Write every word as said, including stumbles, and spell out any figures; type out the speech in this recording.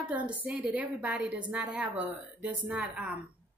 To understand that everybody does not have a, does not, um,